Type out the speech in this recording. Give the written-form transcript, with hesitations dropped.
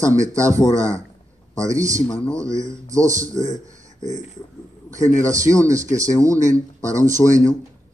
Esta metáfora padrísima, ¿no? De dos generaciones que se unen para un sueño.